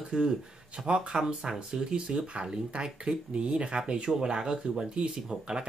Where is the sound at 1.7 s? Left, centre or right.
Right.